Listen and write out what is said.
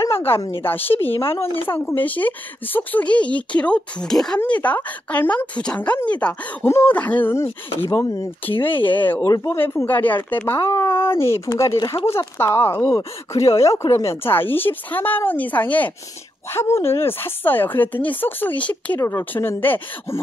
깔망 갑니다. 12만원 이상 구매 시 쑥쑥이 2kg 2개 갑니다. 깔망 2장 갑니다. 어머, 나는 이번 기회에 올봄에 분갈이 할 때 많이 분갈이를 하고 잡다. 그래요? 그러면 자, 24만원 이상의 화분을 샀어요. 그랬더니 쑥쑥이 10kg를 주는데, 어머,